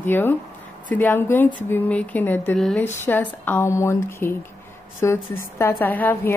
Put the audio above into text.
Video. Today I'm going to be making a delicious almond cake. So to start, I have here